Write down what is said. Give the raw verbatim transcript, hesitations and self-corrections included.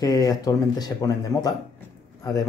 Que actualmente se ponen de moda. Además,